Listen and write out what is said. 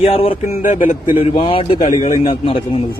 PR വർക്കിന്റെ ബലത്തിൽ ഒരുപാട് കളികൾ ഇതിനകത്ത് നടക്കുന്നുണ്ട്.